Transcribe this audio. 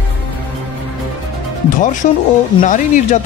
ধর্ষণ ও নারী নির্যাতন।